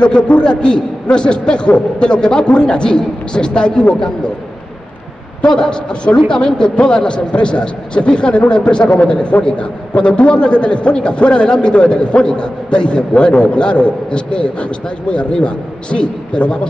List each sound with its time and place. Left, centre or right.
0.0 s a man's voice: left
5.5 s a man's voice: centre